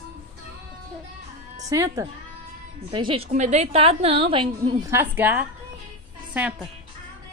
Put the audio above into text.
Senta. Não tem jeito de comer deitado, não. Vai rasgar. Senta.